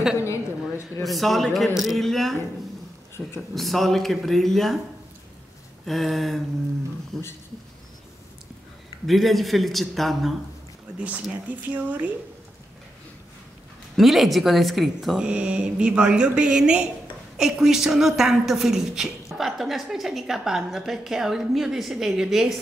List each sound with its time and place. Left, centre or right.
0.2 s a sound: left
1.0 s a woman's voice: centre
3.2 s mantra: centre
3.5 s a woman's voice: centre
5.9 s a woman's voice: centre
9.0 s a woman's voice: centre
11.0 s mantra: centre
11.4 s speech: right
13.9 s a woman's voice: centre
15.2 s mantra: centre
17.4 s a woman's voice: centre